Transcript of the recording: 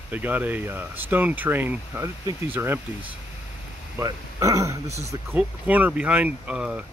They got a stone train. I think these are empties, but this is the corner behind.